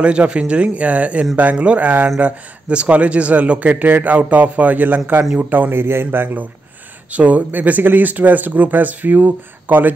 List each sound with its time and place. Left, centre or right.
0.0 s a man's voice: centre; by 6.4 s right
7.1 s a man's voice: right